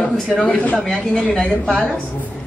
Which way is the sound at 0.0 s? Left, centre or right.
Left.